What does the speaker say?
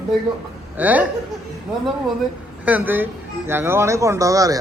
എന്ത് ഞങ്ങൾ വേണമെങ്കിൽ കൊണ്ടുപോകാൻ അറിയാം.